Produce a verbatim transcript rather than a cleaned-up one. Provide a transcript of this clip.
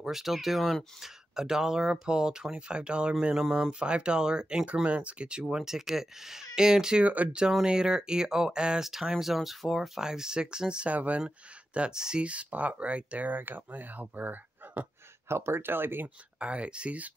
We're still doing a dollar a pull, twenty-five dollar minimum, five dollar increments, get you one ticket into a donator E O S, time zones four, five, six, and seven. That C spot right there. I got my helper, helper jelly bean. All right, C